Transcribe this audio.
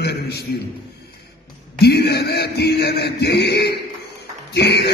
Vermiştir. Direne direne değil, direne.